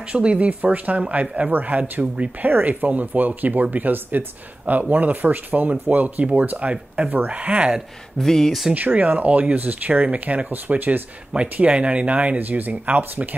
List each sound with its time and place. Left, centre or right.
0.1 s speech: right
2.4 s speech: right
8.2 s speech: centre
8.7 s speech: right
11.3 s speech: centre
11.7 s speech: right
12.4 s speech: right